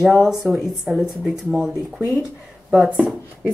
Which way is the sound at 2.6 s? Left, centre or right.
Centre.